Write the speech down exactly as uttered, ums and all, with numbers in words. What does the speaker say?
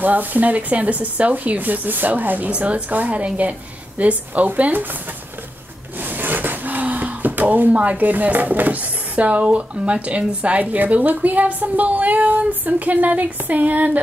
Love kinetic sand. This is so huge. This is so heavy. So let's go ahead and get this open. Oh my goodness, there's so much inside here. But look, we have some balloons, some kinetic sand.